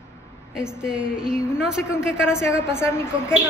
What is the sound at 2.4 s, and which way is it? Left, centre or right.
Speech, centre.